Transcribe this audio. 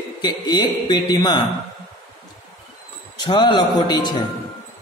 કે એક પેટીમાં 6 લખોટી છે.